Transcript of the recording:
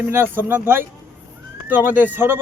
মিনার সোমনাথ ভাই। তো আমাদের।